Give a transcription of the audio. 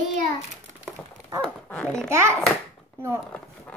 Oh, well, that's not.